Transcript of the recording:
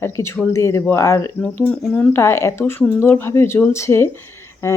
আর কি ঝোল দিয়ে দেবো। আর নতুন উনুনটা এত সুন্দরভাবে জ্বলছে।